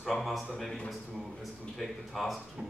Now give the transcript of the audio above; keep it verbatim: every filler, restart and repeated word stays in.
Scrum Master maybe has to has to take the task to.